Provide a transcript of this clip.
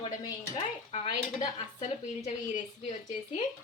ఇంకా ఆయిల్ కూడా అస్సలు పీల్చవు ఈ రెసిపీ వచ్చేసి.